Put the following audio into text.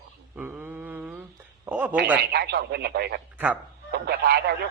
โอ้ ผมก็ ให้ทางช่องเพิ่นน่ะไปครับ ครับ ผมก็ถ่าเจ้าอยู่